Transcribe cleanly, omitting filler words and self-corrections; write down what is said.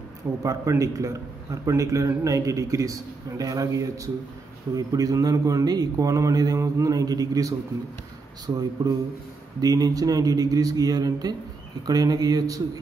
ఒక పర్పెండిక్యులర్ అంటే 90 డిగ్రీస్ అంటే ఎలా గీయచ్చు? ఇప్పుడు ఇది ఉందనుకోండి, ఈ కోణం అనేది ఏమవుతుంది? 90 డిగ్రీస్ అవుతుంది. సో ఇప్పుడు దీని నుంచి 90 డిగ్రీస్ గీయాలంటే ఎక్కడైనా గీయచ్చు.